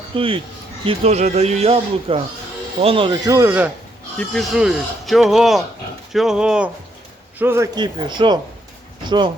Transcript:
Тують, ті теж даю яблука. Воно вже чули вже? Кіпішують. Чого? Чого? Що за кіпіш? Що? Що?